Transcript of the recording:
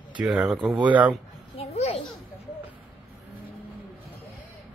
Chưa hả? Mà con vui không? Dạ vui.